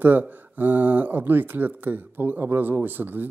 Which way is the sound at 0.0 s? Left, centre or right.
Right.